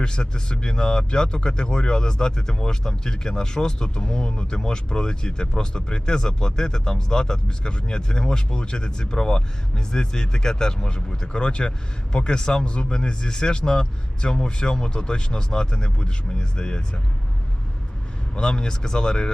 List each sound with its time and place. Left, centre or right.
0.0 s speech: left
18.3 s speech: left